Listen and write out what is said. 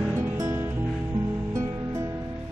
(no speech)